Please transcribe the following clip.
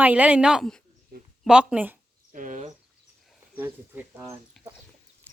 ม่แล้วนี่เนาะ บล็อกนี่ เออ น่าจะเทคาน